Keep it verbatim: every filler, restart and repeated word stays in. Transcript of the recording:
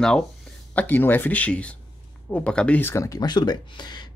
Aqui no f de x. Opa, acabei riscando aqui, mas tudo bem.